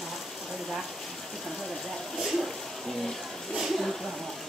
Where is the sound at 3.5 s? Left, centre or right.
Centre.